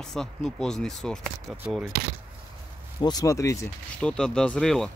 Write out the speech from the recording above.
Ну, поздний сорт, который. Вот смотрите, что-то дозрело.